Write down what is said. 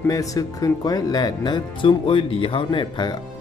မႄးသိုၵ်းၶိုၼ်းၵူၺ်းလႄႈ ၼႂ်းၸုမ်းဢူၺ်းလီႁဝ်းၼႆႉ ၽႂ်